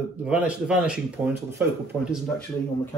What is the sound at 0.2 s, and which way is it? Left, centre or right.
Speech, centre.